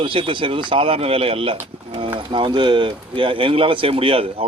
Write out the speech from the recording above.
விஷயத்தை செய்வது சாதாரண வேலை அல்ல. நான் வந்து எங்களால் செய்ய முடியாது.